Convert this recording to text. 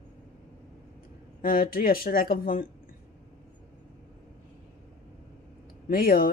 只有10来公分，没有。